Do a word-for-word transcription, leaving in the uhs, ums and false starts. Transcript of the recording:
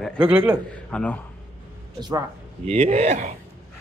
Look, look, look. I know. Let's rock. Yeah.